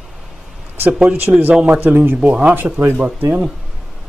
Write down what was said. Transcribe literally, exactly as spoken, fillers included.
Você pode utilizar um martelinho de borracha para ir batendo.